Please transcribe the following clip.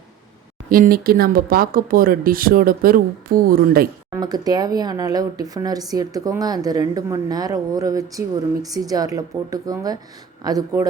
இன்றைக்கி நம்ம பார்க்க போகிற டிஷ்ஷோட பேர் உப்பு உருண்டை. நமக்கு தேவையான அளவு டிஃபன் அரிசி எடுத்துக்கோங்க. அந்த 2 மணி நேரம் ஊற வச்சு ஒரு மிக்சி ஜாரில் போட்டுக்கோங்க. அது கூட.